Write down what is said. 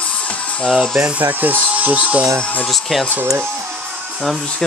Band practice, I just cancel it. I'm just gonna.